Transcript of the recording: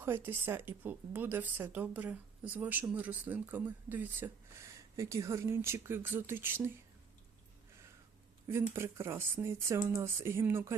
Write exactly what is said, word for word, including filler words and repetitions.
Рухайтеся, і буде все добре з вашими рослинками. Дивіться, який гарнюнчик екзотичний. Він прекрасний. Це у нас гімнокалікс.